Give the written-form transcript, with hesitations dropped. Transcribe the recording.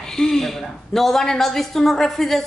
De verdad. No, Vane, ¿no has visto unos refris de